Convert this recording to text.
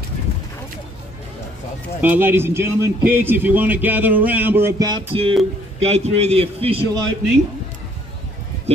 Ladies and gentlemen, kids, if you want to gather around, we're about to go through the official opening.